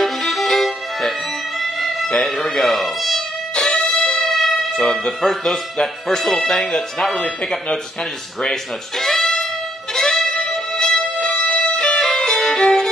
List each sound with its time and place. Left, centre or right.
0.0 s music: centre
3.6 s music: centre
5.4 s speech: centre
7.2 s speech: centre
8.4 s speech: centre
9.9 s music: centre